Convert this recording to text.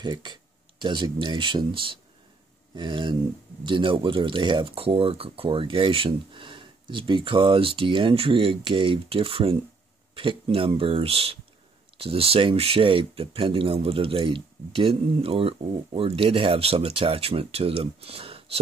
pick designations and denote whether they have cork or corrugation is because D'Andrea gave different pick numbers to the same shape depending on whether they didn't or did have some attachment to them.